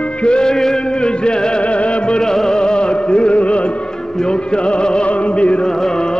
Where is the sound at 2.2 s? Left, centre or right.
Centre.